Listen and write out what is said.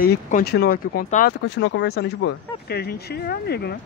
E continua aqui o contato, continua conversando de boa. É, porque a gente é amigo, né?